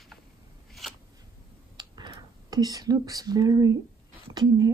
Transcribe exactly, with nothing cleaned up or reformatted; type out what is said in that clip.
This looks very teeny.